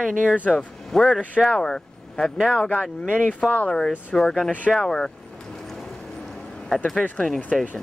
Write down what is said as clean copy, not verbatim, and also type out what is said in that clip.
Pioneers of where to shower have now gotten many followers who are going to shower at the fish cleaning station.